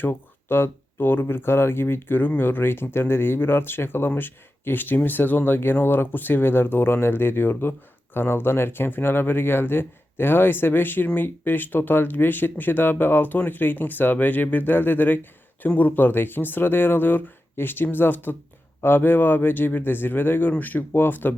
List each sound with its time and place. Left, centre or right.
0.0 s speech: left